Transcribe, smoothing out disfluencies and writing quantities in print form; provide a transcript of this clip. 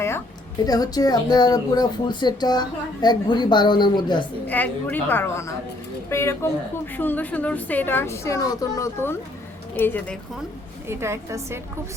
এটা হচ্ছে আপনার পুরো ফুল সেটটা 1 ভরি 12 আনার মধ্যে আছে। 1 ভরি 12 আনা। তো এরকম খুব সুন্দর সুন্দর সেট আসছে নতুন নতুন। এই যে দেখুন, এটা একটা সেট খুব।